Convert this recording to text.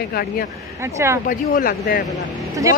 गाड़ियाँ। अच्छा। बाजी वो लगता है वाला।